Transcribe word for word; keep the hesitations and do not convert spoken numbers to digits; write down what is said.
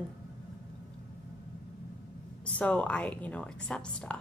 So I, you know, accept stuff.